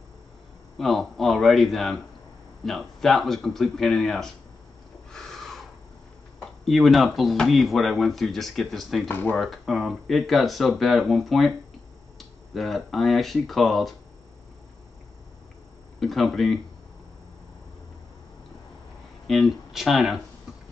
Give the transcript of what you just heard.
Well, alrighty then. Now that was a complete pain in the ass. You would not believe what I went through just to get this thing to work. It got so bad at one point that I actually called the company in China.